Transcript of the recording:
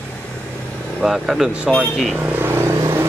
Và các đường soi chỉ.